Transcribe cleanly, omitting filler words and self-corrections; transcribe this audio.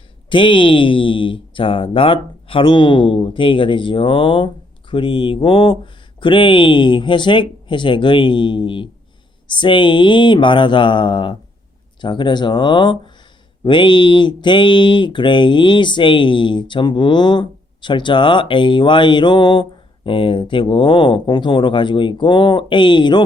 Day, 자, 낮, 하루, day가 되지요. 그리고 gray, 회색, 회색의. Say, 말하다. 자, 그래서 way, day, gray, say 전부 철자 AY로 되고 공통으로 가지고 있고 A로.